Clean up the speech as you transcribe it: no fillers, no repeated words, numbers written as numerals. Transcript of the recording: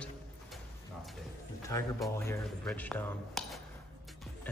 The Tiger Ball here, the Bridgestone.